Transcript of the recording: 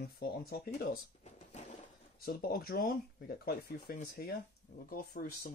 Photon Torpedoes. So the Borg drone, we get quite a few things here. We'll go through some